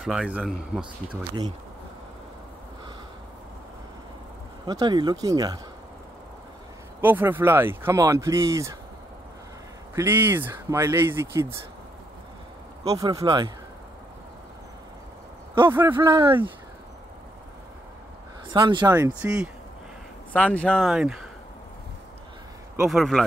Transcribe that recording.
Flies and mosquito again. What are you looking at? Go for a fly. Come on, please. Please, my lazy kids. Go for a fly. Go for a fly. Sunshine, see? Sunshine. Go for a fly.